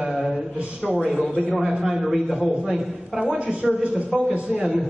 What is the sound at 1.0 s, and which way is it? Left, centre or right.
A woman's voice, centre.